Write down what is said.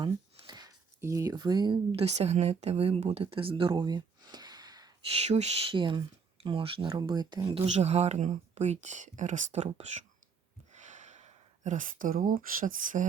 І ви досягнете, ви будете здорові. Що ще можна робити? Дуже гарно пить розторопшу. Розторопша — це